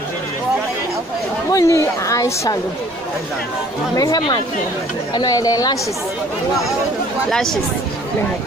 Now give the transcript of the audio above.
Mo ni eyeshadow. Mehwɛ mark no. Ɛno yɛ dɛ lashes. Lashes. Mehwɛ.